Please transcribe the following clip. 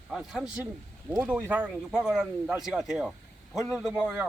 한 35도 이상 육박하는 날씨 같아요. 벌들도 뭐 그냥.